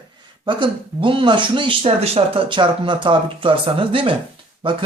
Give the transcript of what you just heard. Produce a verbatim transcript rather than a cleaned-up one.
Bakın bununla şunu içler dışlar çarpımına tabi tutarsanız değil mi? Bakın.